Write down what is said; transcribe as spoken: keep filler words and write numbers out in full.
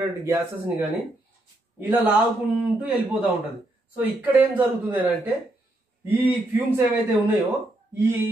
గ్యాసెస్ని కానీ ఇలా లాగుకుంటూ వెళ్ళిపోతూ ఉంటుంది. సో ఇక్కడ ఏం జరుగుతుంది అని అంటే ఈ ఫ్యూమ్స్ ఏవైతే ఉన్నాయో ఈ